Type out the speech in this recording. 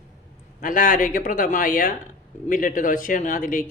നല്ല ആരോഗ്യപ്രദമായ മില്ലറ്റ് ദോശയാണ്. അതിലേക്ക്